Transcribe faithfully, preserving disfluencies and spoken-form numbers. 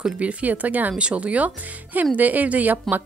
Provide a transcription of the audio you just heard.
Bir fiyata gelmiş oluyor. Hem de evde yapmak.